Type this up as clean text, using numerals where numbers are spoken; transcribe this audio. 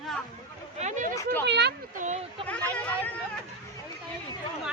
আমি ওকে ফোন করলাম তো তখন লাইনে।